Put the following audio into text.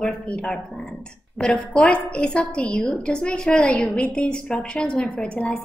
Overfeed our plant. But of course, it's up to you. Just make sure that you read the instructions when fertilizing.